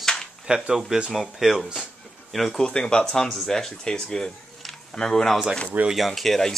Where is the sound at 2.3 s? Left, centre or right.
Centre.